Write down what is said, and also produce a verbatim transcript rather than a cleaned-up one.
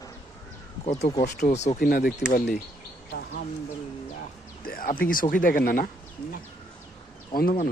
কত কষ্ট চোখই না দেখতে পারলি। আলহামদুলিল্লাহ। আপনি কি চোখই দেখেন না? না, না। অন্ধ মানুষ।